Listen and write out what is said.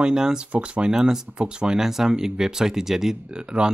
Finance، Fox Finance هم یک وبسایت جدید راه.